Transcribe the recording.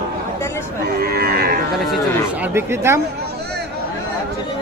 45, 46। আর বিক্রির দাম?